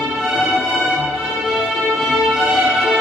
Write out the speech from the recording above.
(no speech)